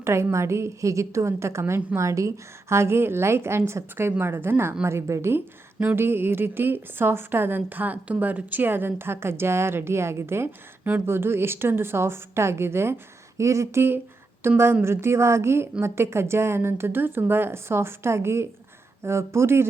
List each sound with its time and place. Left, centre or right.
0.0 s a woman's voice: right
4.9 s a woman's voice: right
5.8 s a woman's voice: right